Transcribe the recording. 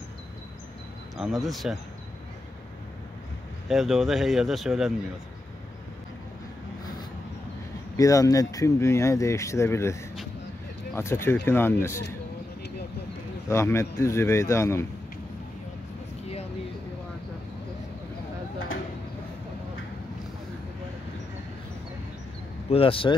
Anladın sen? Her doğru her yerde söylenmiyor. Bir anne tüm dünyayı değiştirebilir. Atatürk'ün annesi. Rahmetli Zübeyde Hanım. Burası.